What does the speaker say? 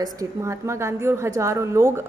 महात्मा गांधी और हजारों लोग।